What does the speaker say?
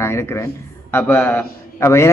நான் இருக்கிறேன். அப்போ.